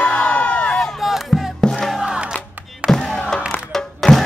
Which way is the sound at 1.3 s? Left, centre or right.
Centre.